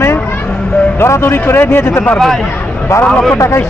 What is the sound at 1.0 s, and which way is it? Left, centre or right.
Speech, left.